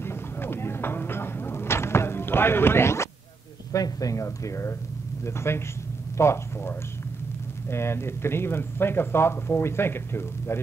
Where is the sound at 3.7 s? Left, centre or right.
Left.